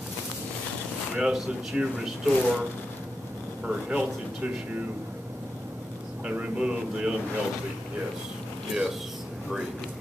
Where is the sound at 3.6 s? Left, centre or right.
Centre.